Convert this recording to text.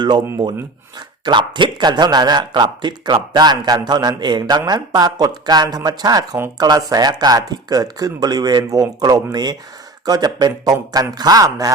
ลมหมุน กลับทิศกันเท่านั้นนะกลับทิศกลับด้านกันเท่านั้นเอง ดังนั้นปรากฏการณ์ธรรมชาติของกระแสอากาศที่เกิดขึ้นบริเวณวงกลมนี้ ก็จะเป็นตรงกันข้ามนะฮะ